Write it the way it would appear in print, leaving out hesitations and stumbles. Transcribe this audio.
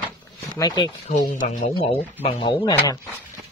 Mấy cái khuôn bằng mũ nè anh em.